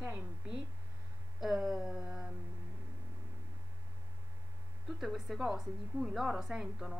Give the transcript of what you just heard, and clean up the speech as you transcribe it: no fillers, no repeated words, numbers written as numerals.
Tempi, tutte queste cose di cui loro sentono.